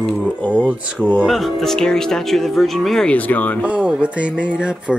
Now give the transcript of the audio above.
Ooh, old school. Huh, the scary statue of the Virgin Mary is gone. Oh, but they made up for